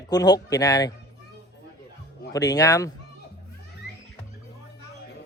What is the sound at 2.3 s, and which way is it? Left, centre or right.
Speech, centre.